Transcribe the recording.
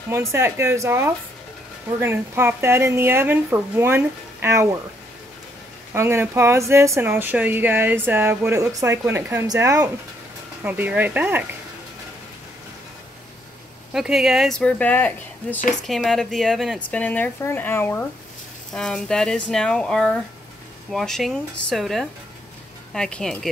Once that goes off, we're going to pop that in the oven for 1 hour. I'm going to pause this and I'll show you guys what it looks like when it comes out. I'll be right back. Okay guys, we're back. This just came out of the oven. It's been in there for an hour. That is now our washing soda. I can't get